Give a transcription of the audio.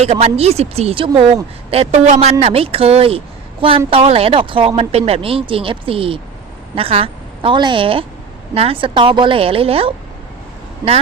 กับมัน 24 ชั่วโมง แต่ตัวมันน่ะไม่เคย ความตอแหลดอกทองมันเป็นแบบนี้จริงๆ FC นะคะตอแหลนะสตอบอแหลเลยแล้ว นะ